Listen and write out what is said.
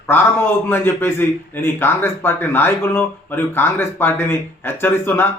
ప్రారంభమవుతుందని చెప్పేసి నేను ఈ కాంగ్రెస్ పార్టీ నాయకులను మరియు కాంగ్రెస్ పార్టీని హెచ్చరిస్తున్నా.